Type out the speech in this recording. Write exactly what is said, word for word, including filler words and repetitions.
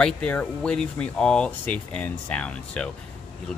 Right there waiting for me, all safe and sound. So it'll